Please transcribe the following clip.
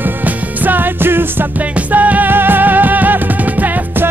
Beside you something's there.